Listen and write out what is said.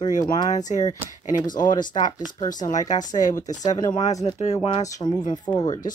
Three of Wands here, and it was all to stop this person, like I said, with the Seven of Wands and the Three of Wands from moving forward. This